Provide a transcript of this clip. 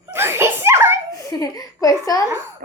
Poison.